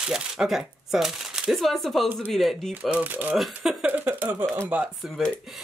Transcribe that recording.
Yeah, okay. So this wasn't supposed to be that deep of an unboxing, but